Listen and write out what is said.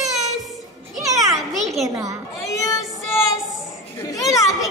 You're not big enough. Are you sis? You're not big.